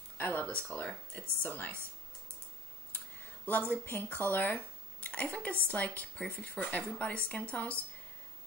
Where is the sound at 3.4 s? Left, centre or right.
Left.